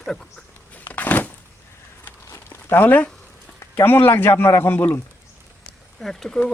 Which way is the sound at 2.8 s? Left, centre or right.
Left.